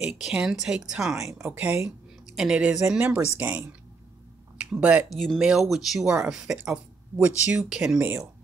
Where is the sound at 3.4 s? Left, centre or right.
Right.